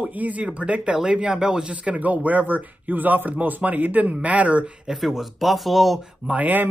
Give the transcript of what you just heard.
Easy to predict that Le'Veon Bell was just going to go wherever he was offered the most money. It didn't matter if it was Buffalo, Miami.